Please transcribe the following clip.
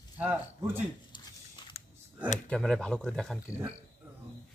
হ্যাঁ ঘুরছি। ক্যামেরায় ভালো করে দেখান কিন্তু।